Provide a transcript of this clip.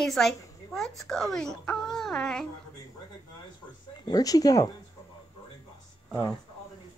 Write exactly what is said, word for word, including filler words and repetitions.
He's like, what's going on? Where'd she go? Oh.